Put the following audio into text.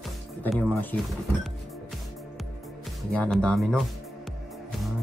Kita niyo yung mga shade dito. Ayan, ang dami, no?